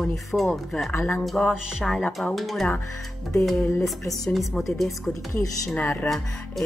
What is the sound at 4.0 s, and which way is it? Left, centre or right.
Speech, left.